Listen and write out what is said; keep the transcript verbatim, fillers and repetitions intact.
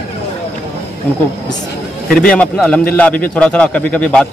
उनको फिर भी हम अपना अल्हम्दुलिल्लाह अभी भी थोड़ा थोड़ा कभी कभी बात।